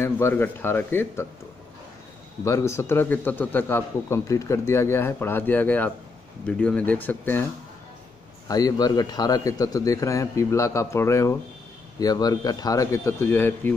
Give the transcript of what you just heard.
वर्ग 18 के तत्व। वर्ग 17 के तत्व तक आपको कंप्लीट कर दिया गया है, पढ़ा दिया गया, आप वीडियो में देख सकते हैं। आइए वर्ग 18 के तत्व देख रहे हैं। पी ब्लॉक आप पढ़ रहे हो, यह वर्ग 18 के तत्व जो है पी।